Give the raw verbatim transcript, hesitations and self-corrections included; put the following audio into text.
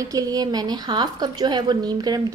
के लिए मैंने हाफ कप जो है वो नीम गर्म।